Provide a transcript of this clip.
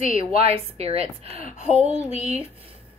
Why, spirits? Holy.